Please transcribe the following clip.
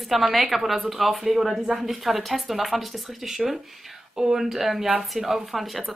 Ich da mal Make-up oder so drauflege oder die Sachen, die ich gerade teste. Und da fand ich das richtig schön. Und ja, 10 Euro fand ich als